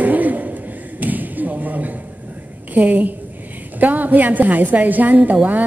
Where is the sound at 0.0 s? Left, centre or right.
Right.